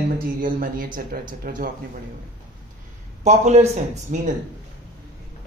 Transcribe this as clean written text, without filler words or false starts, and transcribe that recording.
Material, money, etcetera etcetera, जो आपने पढ़े हुए हैं। Popular sense, Meenal.